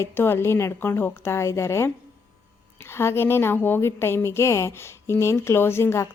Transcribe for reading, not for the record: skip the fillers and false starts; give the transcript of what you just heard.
ಇತ್ತು, ಅಲ್ಲಿ ನಡ್ಕೊಂಡು ಹೋಗ್ತಾ ಇದ್ದಾರೆ. ಹಾಗೆಯೇ ನಾವು ಹೋಗಿದ್ದ ಟೈಮಿಗೆ ಇನ್ನೇನು ಕ್ಲೋಸಿಂಗ್ ಆಗ್ತಾ.